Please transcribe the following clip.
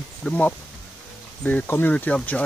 The map, the community of Joy.